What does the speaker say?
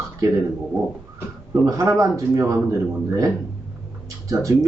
같게 되는 거고, 그러면 하나만 증명하면 되는 건데, 자, 증명.